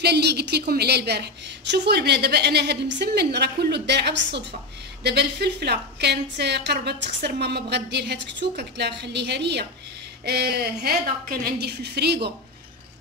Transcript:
اللي قلت لكم عليها البارح. شوفوا البنات، دابا أنا هاد المسمن راه كله دارعه بالصدفة. دابا الفلفله كانت قربت تخسر، ماما بغات ديرها تكتوكه، قلت لها خليها ليا. هذا كان عندي في الفريغو.